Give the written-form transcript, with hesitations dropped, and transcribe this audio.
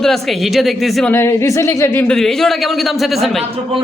আজকে হিটে দেখতেছি, মানে রিসেন্টলি একটা ডিম দিবে। এই জোড়াটা কেমন কি দাম চাইতেছেন ভাই? মাত্র।